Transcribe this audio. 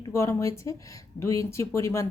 গরম হয়েছে, 2 ইঞ্চি পরিমাণ।